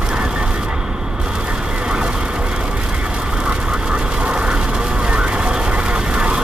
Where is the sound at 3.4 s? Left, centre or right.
Right.